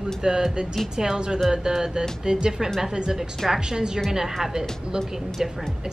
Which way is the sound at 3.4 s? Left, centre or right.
Centre.